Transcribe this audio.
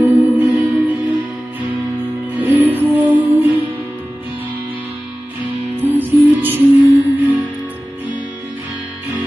We hope that you choke.